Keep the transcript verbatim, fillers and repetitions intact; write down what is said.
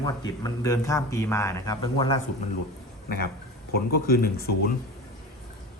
งวดติดมันเดินข้ามปีมานะครับ แล้วงวดล่าสุดมันหลุดนะครับ ผลก็คือ หนึ่ง ศูนย์